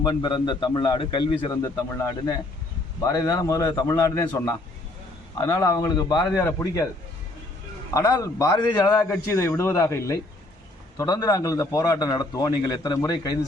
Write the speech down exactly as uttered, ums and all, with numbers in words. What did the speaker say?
கம்பன் பிறந்த தமிழ்நாடு, கல்வி சிறந்த தமிழ்நாடுன்னு பாரதி தானே முதல்ல தமிழ்நாடுன்னே சொன்னான். அதனால் அவங்களுக்கு பாரதியாரை பிடிக்காது. ஆனால் பாரதிய ஜனதா கட்சி இதை விடுவதாக இல்லை. தொடர்ந்து நாங்கள் இந்த போராட்டம் நடத்துவோம். நீங்கள் எத்தனை முறை கைது